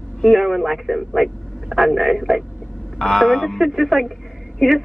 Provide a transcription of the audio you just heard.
No one likes him. Like, I don't know. Like, someone just should just like, he just.